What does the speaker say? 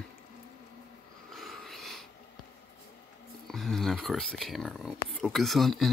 And of course the camera won't focus on